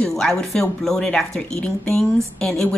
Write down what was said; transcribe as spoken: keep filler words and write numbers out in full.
I would feel bloated after eating things, and it would